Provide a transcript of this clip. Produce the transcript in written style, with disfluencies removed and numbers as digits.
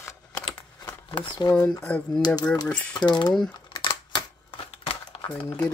This one I've never ever shown. If I can get